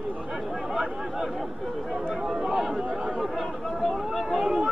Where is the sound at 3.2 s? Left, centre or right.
Centre.